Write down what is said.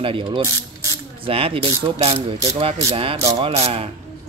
Đà điểu luôn. Giá thì bên shop đang gửi tới các bác cái giá đó là